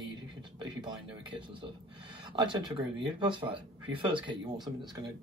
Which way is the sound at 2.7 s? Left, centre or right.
Right.